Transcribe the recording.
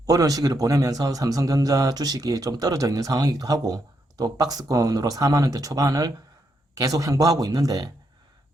어려운 시기를 보내면서 삼성전자 주식이 좀 떨어져 있는 상황이기도 하고 또 박스권으로 4만원대 초반을 계속 횡보하고 있는데,